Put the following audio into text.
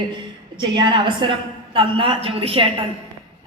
ചെയ്യാൻ അവസരം തന്ന ജ്യോതിഷേട്ടൻ.